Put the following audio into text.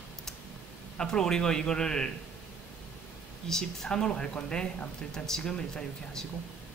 앞으로 우리가 이거를 23으로 갈 건데 아무튼 일단 지금은 일단 이렇게 하시고.